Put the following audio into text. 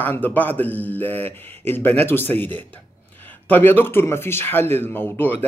عند بعض البنات والسيدات. طب يا دكتور مفيش حل للموضوع ده؟